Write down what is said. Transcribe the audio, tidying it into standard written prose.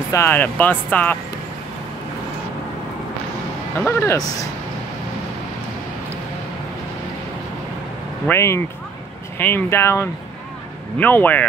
Inside a bus stop. And look at this. Rain came down nowhere.